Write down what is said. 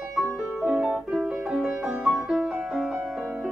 (no speech)